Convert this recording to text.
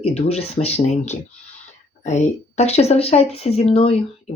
І дуже смачненькі. Так що залишайтеся зі мною.